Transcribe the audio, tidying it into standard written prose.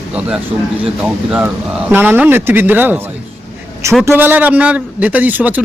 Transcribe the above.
তত 129-এর কাউন্সিলর নানান নেতৃবৃন্দরা আছে। ছোটবেলার আপনার নেতাজি সুভাষচন্দ্র।